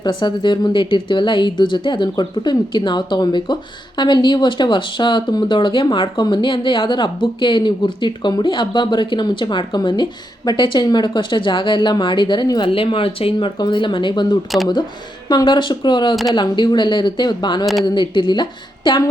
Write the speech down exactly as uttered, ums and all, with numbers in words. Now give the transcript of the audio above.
ಪ್ರಸಾದ ದೇವ್ರ ಮುಂದೆ ಇಟ್ಟಿರ್ತೀವಲ್ಲ ಐದು ಜೊತೆ, ಅದನ್ನು ಕೊಟ್ಬಿಟ್ಟು ಮಿಕ್ಕಿದ್ದು ನಾವು ತೊಗೊಬೇಕು. ಆಮೇಲೆ ನೀವು ಅಷ್ಟೇ ವರ್ಷ ತುಂಬಿದೊಳಗೆ ಮಾಡ್ಕೊಂಬನ್ನಿ. ಅಂದರೆ ಯಾವ್ದಾರು ಹಬ್ಬಕ್ಕೆ ನೀವು ಗುರ್ತಿಟ್ಕೊಂಬಿಡಿ, ಹಬ್ಬ ಬರೋಕ್ಕಿಂತ ಮುಂಚೆ ಮಾಡ್ಕೊಂಬನ್ನಿ. ಬಟ್ಟೆ ಚೇಂಜ್ ಮಾಡೋಕ್ಕೂ ಅಷ್ಟೇ ಜಾಗ ಎಲ್ಲ ಮಾಡಿದ್ದಾರೆ, ನೀವು ಅಲ್ಲೇ ಮಾ ಚೇಂಜ್ ಮಾಡ್ಕೊಂಬೋದು, ಇಲ್ಲ ಮನೆಗೆ ಬಂದು ಉಟ್ಕೊಬೋದು. ಮಂಗಳವಾರ ಶುಕ್ರವಾರ ಹೋದರೆ ಅಲ್ಲಿ ಅಂಗಡಿಗಳೆಲ್ಲ ಇರುತ್ತೆ. ಇವತ್ತು ಭಾನುವಾರದಿಂದ ಇಟ್ಟಿರಲಿಲ್ಲ. ತ್ಯಾಮ್ಗೊಂಡ.